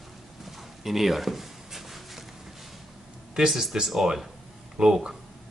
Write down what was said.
In here. This is this oil. Look.